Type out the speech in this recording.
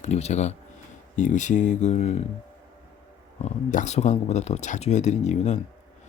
그리고 제가 이 의식을 약속한 것보다 더 자주 해드린 이유는